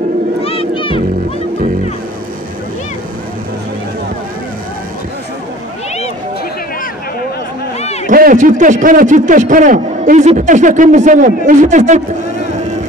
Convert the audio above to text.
Qara, chetkash qara, chetkash qara. Uzib tashla kim bo'lsang ham, uzmasang.